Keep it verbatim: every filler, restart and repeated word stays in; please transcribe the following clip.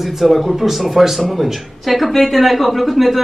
La copil să-l faci să mănânce. Și că prietena că au plăcut metoda.